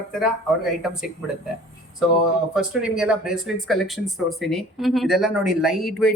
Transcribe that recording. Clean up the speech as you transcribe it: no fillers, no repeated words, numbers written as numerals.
ಬರ್ತೀರಾ, ಅವ್ರಿಗೆ ಐಟಮ್ ಸಿಕ್ಬಿಡುತ್ತೆ. ಸೊ ಫಸ್ಟ್ ನಿಮ್ಗೆಲ್ಲ ಬ್ರೇಸ್ಲೆಟ್ಸ್ ಕಲೆಕ್ಷನ್ಸ್ ತೋರಿಸ್ತೀನಿ. ಇದೆಲ್ಲ ನೋಡಿ, ಲೈಟ್ ವೇಟ್.